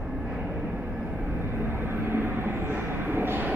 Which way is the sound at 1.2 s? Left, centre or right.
Right.